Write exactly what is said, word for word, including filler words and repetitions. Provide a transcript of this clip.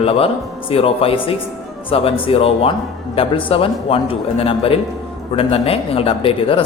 ഉള്ളവർ zero five six seven zero one double seven one two എന്ന നമ്പറിൽ ഉടൻ തന്നെ നിങ്ങളുടെ അപ്ഡേറ്റ് ചെയ്ത.